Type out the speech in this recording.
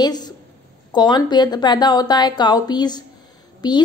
कौन पैदा होता है? Cowpeas. Piece.